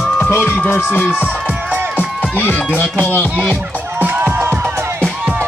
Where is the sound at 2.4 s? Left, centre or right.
Left.